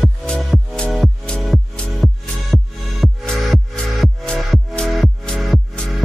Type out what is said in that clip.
(no speech)